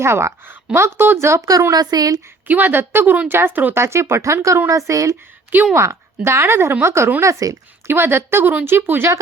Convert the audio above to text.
घ्यावा. मग तो जप करून असेल किंवा दत्तगुरूंच्या स्तोत्राचे पठण करून असेल किंवा दानधर्म करून असेल किंवा दत्तगुरूंची पूजा.